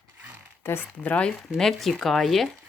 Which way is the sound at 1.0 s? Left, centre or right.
Left.